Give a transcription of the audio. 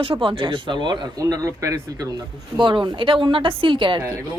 এই যে সালোয়ার আর ওড়নাটা হলো প্যারিস সিল্কের ওড়না, খুব সুন্দর। বড় ওড়না। এটা ওড়নাটা সিল্কের আর কি। হ্যাঁ, এগুলো।